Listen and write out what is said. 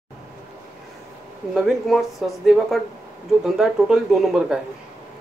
नवीन कुमार सचदेवा का जो धंधा है टोटल 2 नंबर का है।